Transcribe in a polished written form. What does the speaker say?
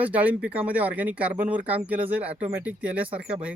डाळिंब पिकामध्ये ऑर्गॅनिक कार्बनवर काम केलं जाईल, ऑटोमॅटिक तेल्यासारख्या भयंकर.